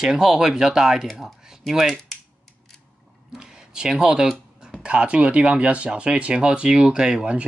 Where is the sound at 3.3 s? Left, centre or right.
Centre.